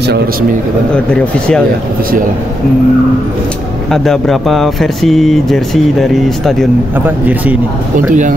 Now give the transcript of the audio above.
Resmi kita. Dari official ya? Official. Ada berapa versi jersey dari stadion apa jersey ini? Untuk yang